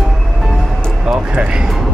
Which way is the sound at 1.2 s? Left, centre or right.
Right.